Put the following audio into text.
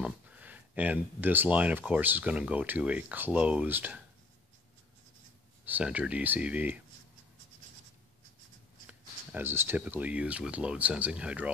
And this line, of course, is going to go to a closed center DCV, as is typically used with load sensing hydraulic.